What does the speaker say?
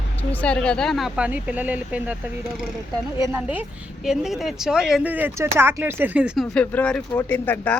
చూసారు కదా నా పని, పిల్లలు వెళ్ళిపోయిన తర్వాత వీడియో కూడా పెట్టాను. ఏందండి ఎందుకు తెచ్చో చాక్లెట్స్ ఎందుకు? ఫిబ్రవరి 14 అంట.